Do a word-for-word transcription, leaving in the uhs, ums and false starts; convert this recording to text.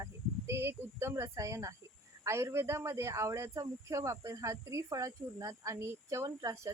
आहे. ते एक उत्तम रसायन आहे. आयुर्वेदामध्ये आवळ्याचा मुख्य वापर हा त्रिफळा चूर्णात आणि च्यवनप्राशात.